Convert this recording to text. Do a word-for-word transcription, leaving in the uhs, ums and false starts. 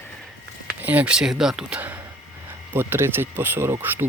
Як завжди, тут по тридцять, по сорок штук.